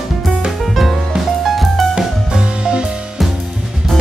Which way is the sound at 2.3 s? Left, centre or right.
Right.